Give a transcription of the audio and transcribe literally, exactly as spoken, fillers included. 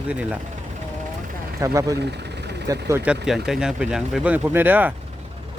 ซื่อนี่ล่ะ ครับว่าเพิ่น จัดโต๊ะจัดเตียงจัดหยังเป็นหยังไปเบิ่งให้ผมแหน่เด้อ